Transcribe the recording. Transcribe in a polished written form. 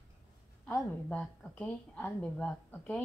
I'll be back, okay? I'll be back, okay?